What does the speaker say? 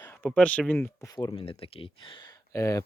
По-перше, він по формі не такий.